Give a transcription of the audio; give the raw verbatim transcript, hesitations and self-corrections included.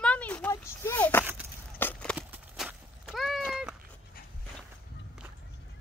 Mommy, watch this. Bird.